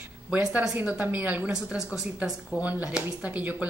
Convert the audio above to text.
Voy a estar haciendo también algunas otras cositas con la revista que yo